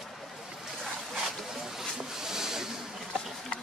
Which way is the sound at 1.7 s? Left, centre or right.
Centre.